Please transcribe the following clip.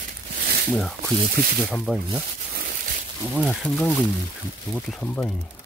뭐야, 그 옆에 집에 산반이냐? 뭐야, 생강도 있네. 이것도 산반이네.